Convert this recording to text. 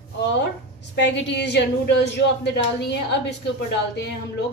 और स्पैगेटीज या नूडल्स जो आपने डालनी है। अब इसके ऊपर डालते हैं हम लोग।